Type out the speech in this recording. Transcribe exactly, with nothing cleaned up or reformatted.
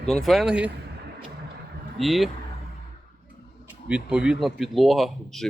Донфенгі і, відповідно, підлога в джип.